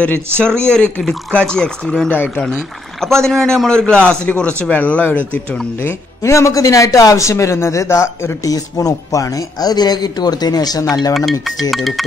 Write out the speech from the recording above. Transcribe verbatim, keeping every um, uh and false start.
ഒരു ചെറിയൊരു കിടുക്കാച്ചി എക്സ്പെരിമെന്റ് ആയിട്ടാണ്. അപ്പോൾ അതിനുവേണ്ടി നമ്മളൊരു ഗ്ലാസ്സിൽ കുറച്ച് വെള്ളം എടുത്തിട്ടുണ്ട്. ഇനി നമുക്ക് ഇതിനായിട്ട് ആവശ്യം വരുന്നത് ദാ ഒരു ടീസ്പൂൺ ഉപ്പാണ്. അത് ഇതിലേക്ക് ഇട്ട് കൊടുത്തതിന് ശേഷം നല്ലവണ്ണം മിക്സ് ചെയ്ത് ഒരു ഉപ്പ്.